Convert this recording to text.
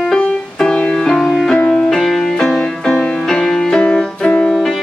(no speech)